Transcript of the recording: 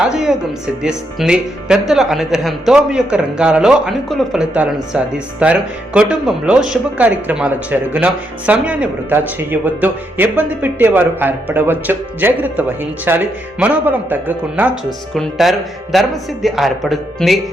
రాజయోగం సిద్ధిస్తుంది. పెద్దల అనుగ్రహంతో మీ యొక్క రంగాలలో అనుకూల ఫలితాలను సాధిస్తారు. కుటుంబంలో శుభ కార్యక్రమాలు జరుగును. సమయాన్ని వృధా చేయవద్దు. ఇబ్బంది పెట్టేవారు ఏర్పడవచ్చు. జాగ్రత్త వహించాలి. మనోబలం తగ్గకుండా చూసుకుంటారు. ధర్మసిద్ధి ఏర్పడుతుంది.